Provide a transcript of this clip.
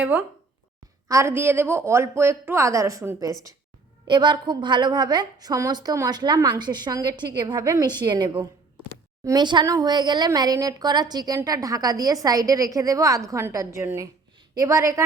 নেব আর দিয়ে দেব অল্প একটু আদা রসুন পেস্ট। এবার খুব ভালোভাবে সমস্ত মশলা মাংসের সঙ্গে ঠিক এভাবে মিশিয়ে নেব। মেশানো হয়ে গেলে ম্যারিনেট করা চিকেনটা ঢাকা দিয়ে সাইডে রেখে দেবো আধ ঘন্টার জন্যে। এবার এখানে।